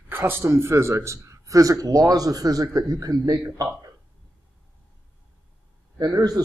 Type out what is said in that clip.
Custom physics, laws of physics that you can make up. And there's this